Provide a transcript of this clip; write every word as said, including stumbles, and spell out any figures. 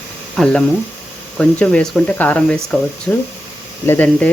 అల్లము కొంచెం వేసుకుంటే కారం వేసుకోవచ్చు, లేదంటే.